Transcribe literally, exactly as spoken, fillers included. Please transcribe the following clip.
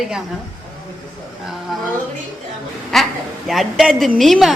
അഡത് മീമ.